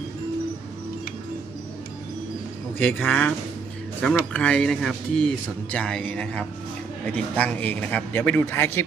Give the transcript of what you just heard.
โอเคครับ สำหรับใครนะครับที่สนใจนะครับ ไปติดตั้งเองนะครับ เดี๋ยวไปดูท้ายคลิป